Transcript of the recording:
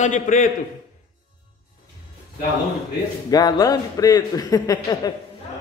De preto. Galão de preto? Galã de preto.